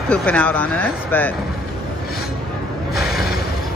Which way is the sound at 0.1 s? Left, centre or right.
Centre.